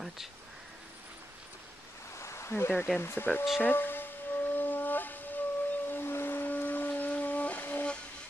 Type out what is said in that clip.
And there again is a boat shed.